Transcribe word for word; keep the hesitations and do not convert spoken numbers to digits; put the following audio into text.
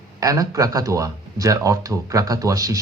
অ্যানাক ক্রাকাতোয়া, যার অর্থ ক্রাকাতোয়া।